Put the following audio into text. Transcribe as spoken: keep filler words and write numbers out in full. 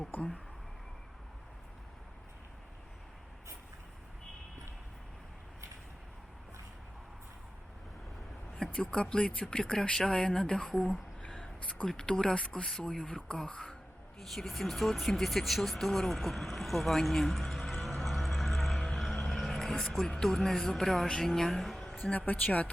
Року. А цю каплицю прикрашає на даху скульптура з косою в руках. тисяча вісімсот сімдесят шостого року поховання. Таке скульптурне зображення. Це на початку.